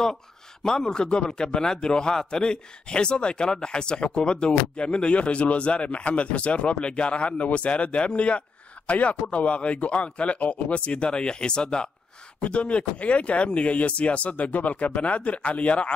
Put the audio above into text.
Maamulka gobolka Banaadir oo haatani xiisad ay kala dhexaysa xukuumadda uu hogaaminayo ra-iisul wasaare Maxamed Xuseen Rooble, gaar ahaanna wasaaradda amniga, ayaa ku dhawaaqay go'aan kale oo uga sii daraya xiisadda. Gudoomiye ku-xigeenka amniga iyo siyaasadda gobolka Banaadir Caliyaro.